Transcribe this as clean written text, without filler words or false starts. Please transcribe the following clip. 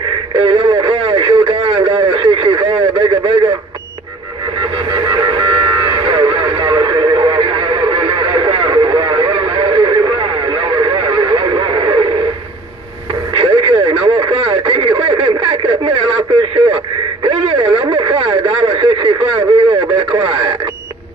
Hey, number 5, showtime, $1.65, Baker, Baker. Check, number 5, take you way back up, man, I'm too sure. Take it, number 5, $1.65, we go, be quiet.